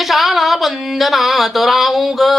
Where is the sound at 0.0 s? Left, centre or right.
Centre.